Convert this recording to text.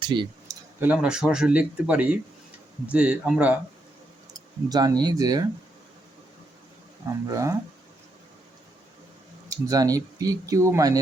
3। তাহলে আমরা সরাসরি লিখতে পারি যে আমরা জানি PQ minus.